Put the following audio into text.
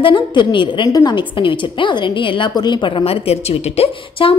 சந்தனம் திருநீர் ரெண்டும் நான் மிக்ஸ் பண்ணி வச்சுருப்பேன். அது ரெண்டையும் எல்லா பொருளையும் படுற மாதிரி தெரிச்சு விட்டுட்டு சாமான்.